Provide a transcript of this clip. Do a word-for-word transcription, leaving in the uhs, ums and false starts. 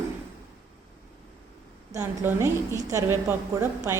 దాంట్లోనే ఈ కరివేపాకు కూడా పై.